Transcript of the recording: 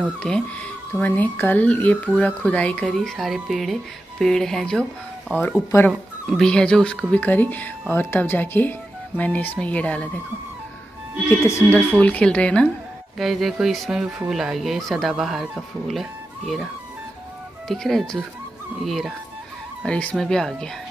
होते हैं। तो मैंने कल ये पूरा खुदाई करी, सारे पेड़ हैं जो, और ऊपर भी है जो उसको भी करी, और तब जाके मैंने इसमें ये डाला। देखो कितने सुंदर फूल खिल रहे हैं ना गाइस। देखो इसमें भी फूल आ गया, ये सदाबहार का फूल है, ये रहा, दिख रहा है जो, ये रहा, और इसमें भी आ गया।